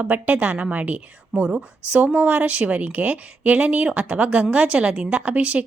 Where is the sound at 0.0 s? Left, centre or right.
Right.